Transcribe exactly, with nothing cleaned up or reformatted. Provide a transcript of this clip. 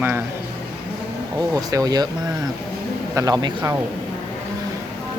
มา โอ้ เซลล์เยอะมาก แต่เราไม่เข้า